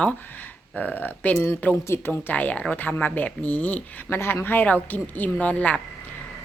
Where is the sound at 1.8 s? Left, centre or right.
Left.